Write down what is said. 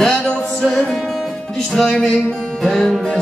Net of ze die struiming dan weer.